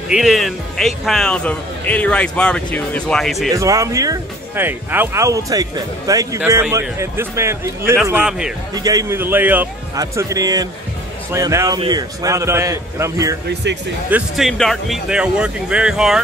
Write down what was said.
Eating 8 pounds of Eddie Wright's barbecue is why he's here. Is why I'm here? Hey, I will take that. Thank you very much. And this man, literally, that's why I'm here. He gave me the layup. I took it in. And now I'm here. Slam dunked it, and I'm here. 360. This is Team Dark Meat. They are working very hard.